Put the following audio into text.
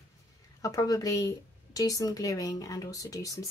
I'll probably do some gluing and also do some